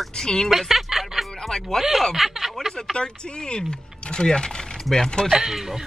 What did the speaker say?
13, but it's I'm like, what the? What is a 13? So yeah, but yeah, poetry food, bro.